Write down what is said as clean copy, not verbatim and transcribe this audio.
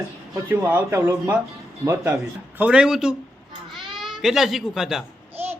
પછી હું આવતા વ્લોગમાં બતાવીશ. ખવડાવ્યું તું? કેટલા ચીકુ ખાધા? એક.